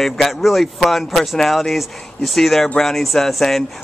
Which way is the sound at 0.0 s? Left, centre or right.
Centre.